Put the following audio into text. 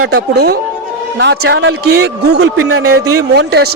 అప్పుడు నా ఛానల్కి గూగుల్ పిన్ అనేది మోనిటేషన్.